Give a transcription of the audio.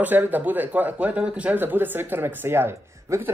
Želi da bude, koja devojka želi da bude sa Viktorom, neka se javi. Viktor.